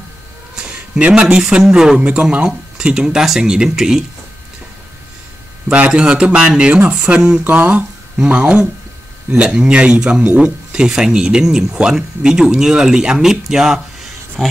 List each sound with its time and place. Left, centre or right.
0.6 s speech: centre
5.7 s speech: centre
14.4 s speech: centre